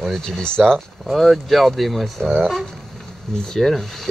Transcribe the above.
On utilise ça. Regardez-moi ça. Voilà. Nickel.